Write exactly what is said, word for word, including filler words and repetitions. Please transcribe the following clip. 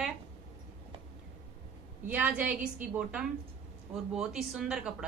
ये आ जाएगी इसकी बॉटम और बहुत ही सुंदर कपड़ा।